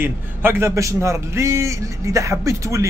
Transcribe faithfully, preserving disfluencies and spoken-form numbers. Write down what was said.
هكذا باش النهار اللي اللي إذا حبيت تولي.